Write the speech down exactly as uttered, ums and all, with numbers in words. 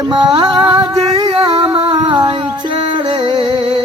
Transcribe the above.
মাঝে আমায় ছেড়ে।